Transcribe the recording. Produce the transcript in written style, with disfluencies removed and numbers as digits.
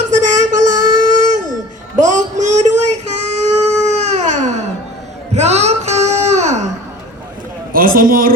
แสดงพลังโบกมือด้วยค่ะ พร้อมค่ะ อสม.